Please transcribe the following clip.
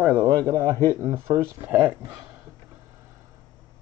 All right, I got our hit in the first pack.